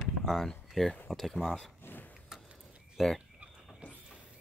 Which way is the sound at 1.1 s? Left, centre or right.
Centre.